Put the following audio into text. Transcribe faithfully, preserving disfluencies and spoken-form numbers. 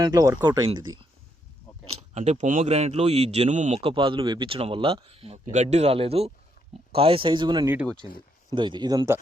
గ్రానైట్లో work out అయింది ఇది. Okay. అంటే పోమోగ్రానైట్లో ఈ జనుము మొక్క పాదులు వేపించడం వల్ల గడ్డి రాలేదు, కాయ సైజు కూడా నీట్గా వచ్చింది. ఇదో ఇది ఇదంతా.